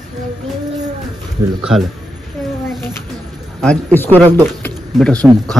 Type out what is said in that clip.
ये लो खा लो। आज इसको रख दो बेटा, सुन खा।